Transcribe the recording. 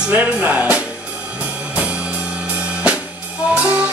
Late at night.